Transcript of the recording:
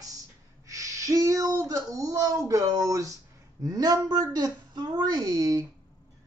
Shield logos, numbered to 3.